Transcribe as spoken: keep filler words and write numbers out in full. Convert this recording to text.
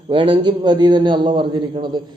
വേണമെങ്കിൽ മതി തന്നെ അള്ള പറഞ്ഞിരിക്കണത്.